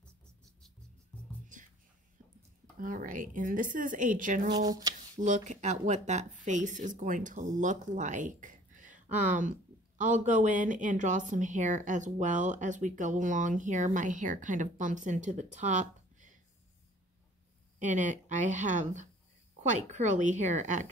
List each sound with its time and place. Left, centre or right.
1.5 s a sound: right
2.8 s speech: right
4.5 s speech: centre
5.2 s speech: right
17.7 s speech: right